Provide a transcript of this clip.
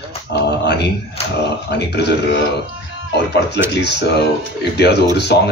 அனி பிரதர், அவர் படத்தில் அட்லீஸ்ட் எப்படியாவது ஒரு சாங்.